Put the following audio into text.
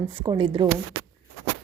ಅನ್ಸ್ಕೊಂಡಿದ್ರು.